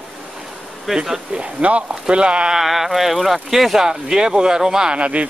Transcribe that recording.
Questa? No, quella è una chiesa di epoca romana, di